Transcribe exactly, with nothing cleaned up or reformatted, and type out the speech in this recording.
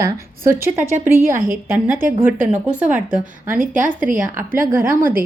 स्वच्छताच्या प्रिय आहेत, त्यांना ते घट नकोसं वाटतं आणि त्या स्त्रिया आपल्या घरामध्ये.